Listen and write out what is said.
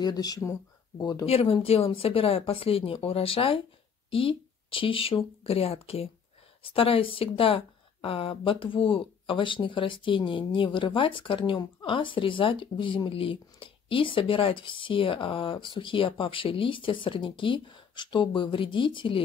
Следующему году. Первым делом собираю последний урожай и чищу грядки. Стараюсь всегда ботву овощных растений не вырывать с корнем, а срезать у земли. И собирать все сухие опавшие листья, сорняки, чтобы вредители